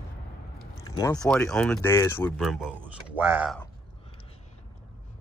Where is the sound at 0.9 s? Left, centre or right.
Centre.